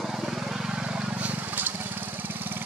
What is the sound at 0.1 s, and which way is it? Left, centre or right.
Vehicle, centre.